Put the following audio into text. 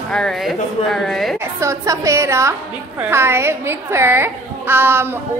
All right, all right. So Tafeda, Big Pear. Hi, Big Pear.